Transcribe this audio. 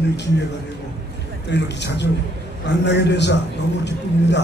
기회가 되고 또 이렇게 자주 만나게 돼서 너무 기쁩니다.